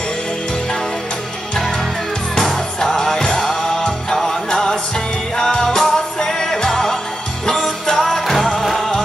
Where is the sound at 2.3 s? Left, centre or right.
Centre.